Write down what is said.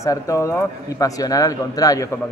Hacer todo y pasional al contrario, como que